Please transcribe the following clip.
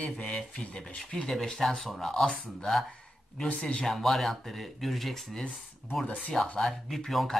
Ve fil D5. Fil D5'ten sonra aslında göstereceğim varyantları göreceksiniz. Burada siyahlar bir piyon.